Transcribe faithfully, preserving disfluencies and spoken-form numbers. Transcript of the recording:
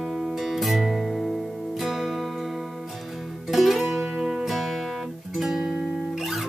(no speech)